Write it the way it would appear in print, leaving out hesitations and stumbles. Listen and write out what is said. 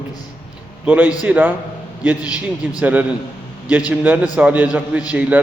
Dolayısıyla yetişkin kimselerin geçimlerini sağlayacak bir şeyler.